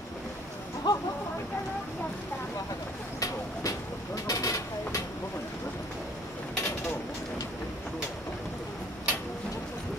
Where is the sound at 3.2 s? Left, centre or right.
Left.